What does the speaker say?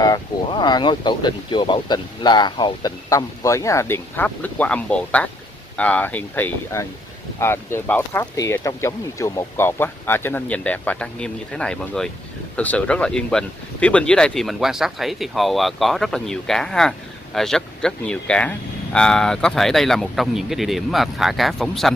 Của ngôi tổ đình chùa Bảo Tịnh là Hồ Tịnh Tâm với điện tháp Đức Quan Âm Bồ Tát hiển thị. Bảo tháp thì trông giống như chùa một cột á, cho nên nhìn đẹp và trang nghiêm như thế này mọi người, thực sự rất là yên bình. Phía bên dưới đây thì mình quan sát thấy thì hồ có rất là nhiều cá ha, rất rất nhiều cá. Có thể đây là một trong những cái địa điểm thả cá phóng sanh.